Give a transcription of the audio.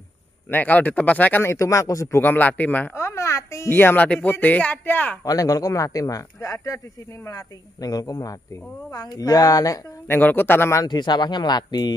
Nek kalau di tempat saya kan itu, Mak, khusus bunga melati, Mak. Oh, melati. Iya, melati putih. Di sini nggak ada. Oh, neng nggonku melati, Mak. Nggak ada di sini melati. Neng nggonku melati. Oh, wangi banget Iya, nek itu. Neng nggonku tanaman di sawahnya melati.